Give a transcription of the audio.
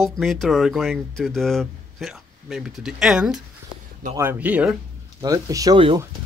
Voltmeter are going to the, yeah, maybe to the end. Now I'm here. Now let me show you.